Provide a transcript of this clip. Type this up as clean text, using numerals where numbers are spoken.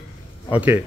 Okay.